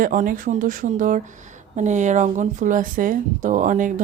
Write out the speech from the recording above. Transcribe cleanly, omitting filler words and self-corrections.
অনেক সুন্দর সুন্দর মানে রঙ্গন ফুল আছে, তো অনেক।